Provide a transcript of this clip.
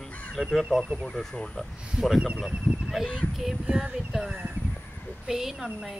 Let her talk about her shoulder for a couple of I came here with pain on my